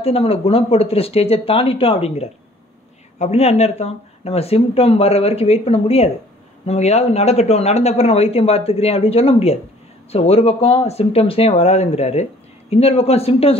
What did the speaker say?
நம்மளை குணப்படுத்துகிற ஸ்டேஜை தாண்டிட்டோம் அப்படிங்கிறார். அப்படின்னா என்ன அர்த்தம்? நம்ம சிம்டம் வர்ற வரைக்கும் வெயிட் பண்ண முடியாது. நமக்கு ஏதாவது நடக்கட்டும், நடந்த அப்புறம் நான் வைத்தியம் பார்த்துக்கிறேன் அப்படின்னு சொல்ல முடியாது. ஸோ ஒரு பக்கம் சிம்டம்ஸே வராதுங்கிறாரு, இன்னொரு பக்கம் சிம்டம்ஸ்.